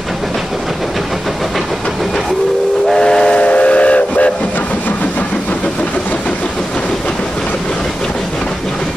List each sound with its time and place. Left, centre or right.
2.9 s steam whistle: left
3.3 s train: left